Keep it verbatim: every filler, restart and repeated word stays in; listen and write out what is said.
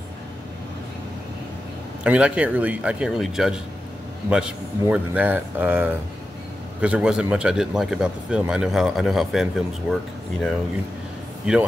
I mean, I can't really, I can't really judge much more than that, uh, because there wasn't much I didn't like about the film. I know how, I know how fan films work. You know, you, you don't.